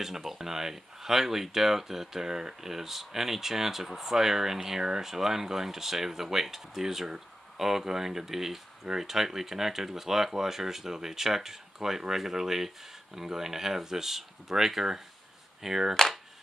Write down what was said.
Reasonable. And I highly doubt that there is any chance of a fire in here, so I'm going to save the weight. These are all going to be very tightly connected with lockwashers. They'll be checked quite regularly. I'm going to have this breaker here.